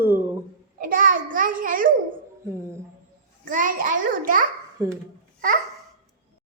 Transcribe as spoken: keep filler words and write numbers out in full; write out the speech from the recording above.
এটা গাছ আলু। হুম। গাছ আলু না? হুম। হ্যাঁ।